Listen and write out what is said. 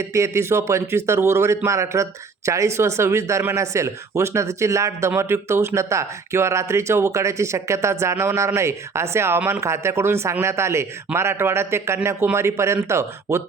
33 व 25 तर उर्वरित महाराष्ट्रात 40 व 26 दरम्यान असेल. उष्णतेची लाट, दमटयुक्त उष्णता किंवा रात्रीच्या उकाड्याची शक्यता जाणवणार नाही, असे हवामान खात्याकडून सांगण्यात आले. मराठवाडा ते कन्याकुमारीपर्यंत.